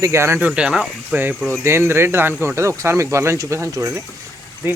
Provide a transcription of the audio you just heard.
Guarantee ఉంటాయి అన్న. ఇప్పుడు దేని రేట్ దానికి ఉంటుంది. ఒకసారి మీకు బర్రెలను చూపిస్తాను చూడండి.